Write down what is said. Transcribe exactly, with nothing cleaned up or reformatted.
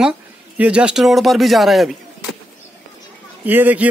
ये just road पर भी जा रहा है अभी। ये देखिए।